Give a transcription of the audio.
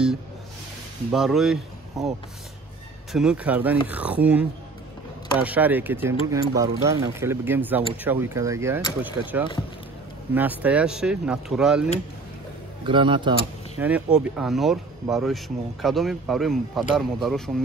Барои тунук кардани хун дар шаҳри Екатеринбург инам бародар, инам хеле бигем заводча ҳуй кардагия, точкача, настоящий натуральный граната, яъне оби анор барои шумо. Кадоми барои падар модарошон.